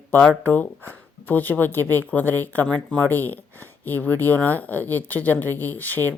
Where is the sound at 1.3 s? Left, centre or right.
Left.